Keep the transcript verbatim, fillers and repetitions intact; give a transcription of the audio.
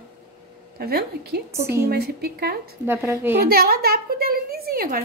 Tá vendo aqui? Um pouquinho Sim. mais repicado. Dá pra ver. Pro dela dá, porque o dela é lisinho. Agora.